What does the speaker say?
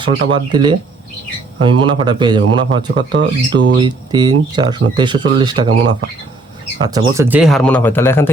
আসলটা বাদ দিলে আমি মুনাফাটা পেয়ে যাবো। মুনাফা হচ্ছে কত? 2340, 2340 টাকা মুনাফা। আচ্ছা, বলছে যেই হার মুনাফা, তাহলে এখান থেকে।